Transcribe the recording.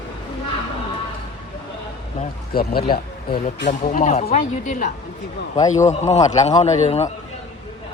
มาเกือบหมดแล้วเออรถลำโพงมาหอด ก็ว่าอยู่เดิล่ะอันที่บอก ไว้อยู่มาหอดหลังเฮาหน่อยเดียวเนาะ